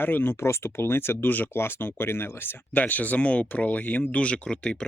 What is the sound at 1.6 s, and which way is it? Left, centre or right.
Speech, left.